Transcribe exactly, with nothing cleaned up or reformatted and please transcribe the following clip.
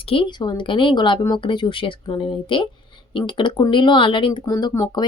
So అందుకని గులాబీ మొక్కనే చూస్ చేసుకున్నాను నేనైతే. ఇంక ఇక్కడ కుండీలో ఆల్రెడీ ఇంతకు ముందు ఒక మొక్క.